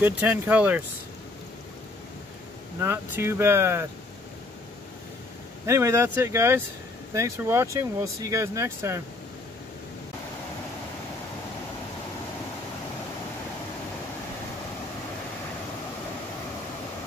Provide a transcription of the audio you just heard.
Good 10 colors. Not too bad. Anyway, that's it, guys. Thanks for watching. We'll see you guys next time.